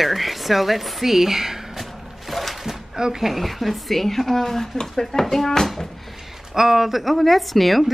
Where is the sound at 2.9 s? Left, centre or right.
Right.